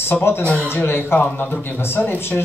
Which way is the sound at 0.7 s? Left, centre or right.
Left.